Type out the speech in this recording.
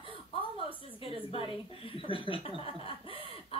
Almost as good as Buddy.